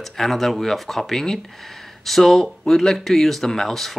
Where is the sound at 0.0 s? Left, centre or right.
Centre.